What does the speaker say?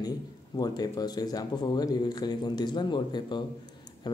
Wallpaper. So example for we will click on this one wallpaper. And